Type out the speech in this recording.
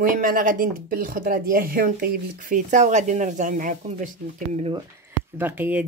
المهم أنا غادي ندبل الخضرة ديالي ونطيب الكفيته وغادي نرجع معكم باش نكملوا البقية.